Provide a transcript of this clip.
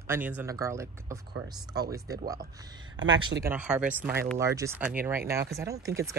Onions and the garlic, of course, always did well. I'm actually going to harvest my largest onion right now because I don't think it's